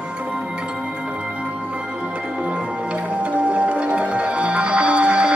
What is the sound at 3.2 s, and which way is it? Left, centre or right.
Music, centre.